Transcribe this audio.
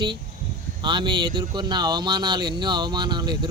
ఆమె ఎదుర్కొన్న అవమానాలు, ఎన్నో అవమానాలు.